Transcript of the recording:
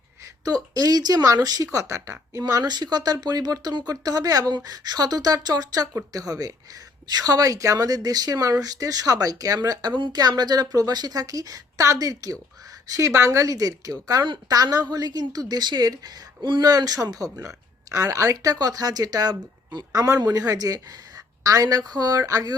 তো এই যে মানসিকতাটা, এই মানসিকতার পরিবর্তন করতে হবে এবং সততার চর্চা করতে হবে সবাইকে, আমাদের দেশের মানুষদের সবাইকে, আমরা এবং কি আমরা যারা প্রবাসী থাকি তাদেরকেও, সেই বাঙালিদেরকেও, কারণ তা না হলে কিন্তু দেশের উন্নয়ন সম্ভব নয়। আর আরেকটা কথা যেটা আমার মনে হয় যে আয়নাঘর আগেও।